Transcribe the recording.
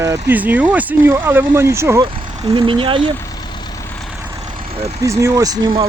Пізньою осінню, але воно нічого не міняє. Пізньою осінню мали.